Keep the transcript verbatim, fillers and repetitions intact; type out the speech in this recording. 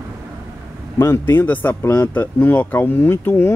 Mantendo essa planta num local muito úmido.